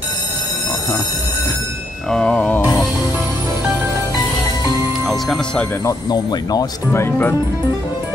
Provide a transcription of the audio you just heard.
Oh, I was going to say they're not normally nice to me, but